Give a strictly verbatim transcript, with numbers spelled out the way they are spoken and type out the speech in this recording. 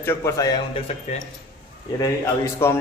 चौक पर से आया हूँ, देख सकते हैं ये रही। अब इसको हम।